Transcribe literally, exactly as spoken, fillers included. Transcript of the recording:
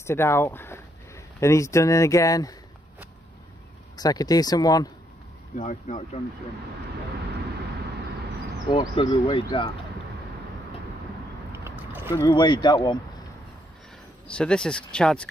Out, and he's done it again. Looks like a decent one. No, it's not. It's on the same. Oh, it's got to be weighed that. It's got to be weighed that one. So this is Chad's.